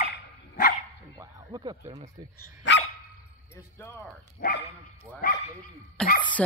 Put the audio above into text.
Wow. Look up there, Misty. It's dark. It's so